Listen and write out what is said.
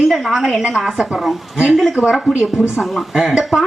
நாங்கள் என்னங்க ஆசைப்படுறோம், எங்களுக்கு வரக்கூடிய புருஷன்லாம் இந்த.